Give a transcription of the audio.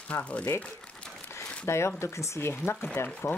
ها هو ليك. D'ailleurs دوك نسيه هنا قدامكم.